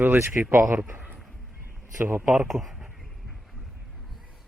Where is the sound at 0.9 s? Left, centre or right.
Right.